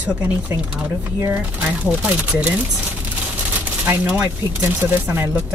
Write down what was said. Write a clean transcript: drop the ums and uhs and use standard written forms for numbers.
Took anything out of here. I hope I didn't. I know I peeked into this and I looked.